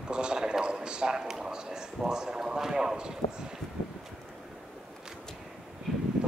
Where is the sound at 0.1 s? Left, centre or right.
Right.